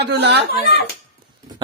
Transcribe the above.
Dula.